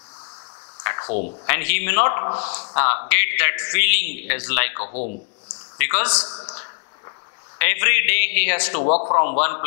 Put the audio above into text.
At home, and he may not get that feeling as like a home, because every day he has to walk from one